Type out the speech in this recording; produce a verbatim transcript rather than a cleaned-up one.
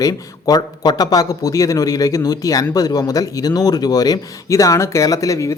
കൊ- കൊട്ടപ്പാക്ക് പുതിയതിന് ഒരു കിലോയ്ക്ക് നൂറ്റി അൻപത് രൂപ മുതൽ ഇരുന്നൂറ് രൂപ വരെയും. ഇതാണ് കേരളത്തിലെ വിവിധ.